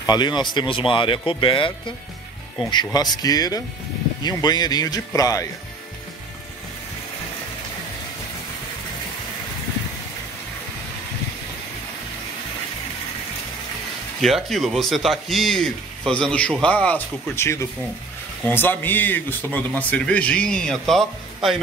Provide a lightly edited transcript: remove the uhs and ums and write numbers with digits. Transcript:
Ali nós temos uma área coberta, com churrasqueira e um banheirinho de praia. Que é aquilo, você tá aqui fazendo churrasco, curtindo com os amigos, tomando uma cervejinha e tal. Aí